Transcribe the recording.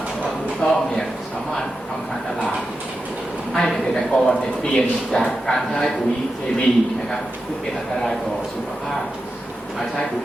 ความถูกต้องเนี่ยสามารถทำการตลาด ให้เกษตรกรเนี่ยเปลี่ยนจากการใช้ปุ๋ยเคมีนะครับซึ่งเป็นอันตรายต่อสุขภาพ มาใช้ปุ๋ย